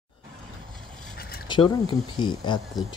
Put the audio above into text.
Children compete at the.